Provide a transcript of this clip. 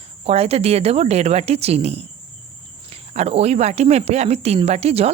কড়াইতে দিয়ে দেবো 1.5 বাটি চিনি, আর ওই বাটি মেপে আমি 3 বাটি জল।